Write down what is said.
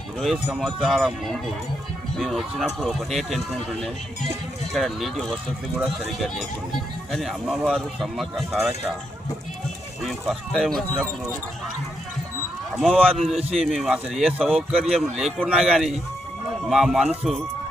20 సంవత్సరాల ముందు మేము వచ్చినప్పుడు ఒకటే టెంట్ ఉంటుండే. ఇక్కడ నీటి వసతి కూడా సరిగ్గా లేకుండే. కానీ అమ్మవారు సమ్మక్క సారక్క మేము ఫస్ట్ టైం వచ్చినప్పుడు అమ్మవారిని చూసి మేము అసలు ఏ సౌకర్యం లేకున్నా కానీ మా మనసు.